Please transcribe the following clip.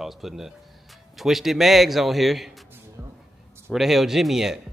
I was putting the twisted mags on here. Where the hell Jimmy at?